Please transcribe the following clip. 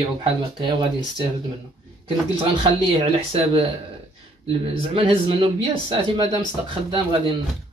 بحال هكايا وغادي نستافد منه. كنت قلت غنخليه على حساب زعما نهز منه ال pièces، ساعتي مادام صدق خدام غادي.